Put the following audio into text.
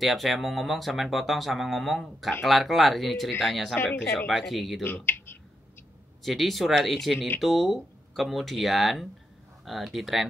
Tiap saya mau ngomong, sampean potong sama ngomong, gak kelar-kelar ini ceritanya sampai besok pagi gitu loh. Jadi surat izin itu kemudian.